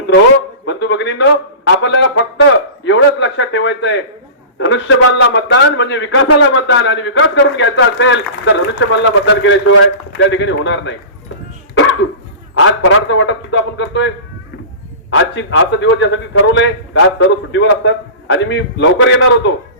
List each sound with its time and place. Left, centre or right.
0.6 s a sound: left
4.5 s a man's voice: left
12.5 s a man's voice: left
15.1 s a man's voice: left